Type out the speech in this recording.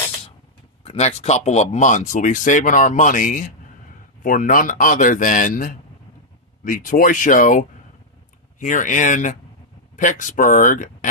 Next couple of months. We'll be saving our money for none other than the toy show here in Pittsburgh.